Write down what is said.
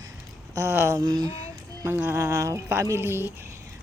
Mga family.